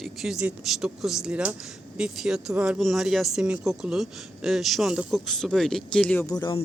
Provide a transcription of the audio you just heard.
279 lira bir fiyatı var. Bunlar Yasemin kokulu. Şu anda kokusu böyle geliyor buram.